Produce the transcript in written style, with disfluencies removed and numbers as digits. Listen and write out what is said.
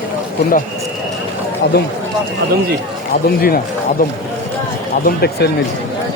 কোনটা? আদম। আদমজি। আদমজি না, আদম, আদম টেক্সটাইল মিল।